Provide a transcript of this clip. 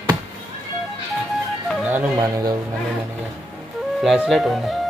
नानू मानेगा वो, नानू मानेगा। Flash light on है।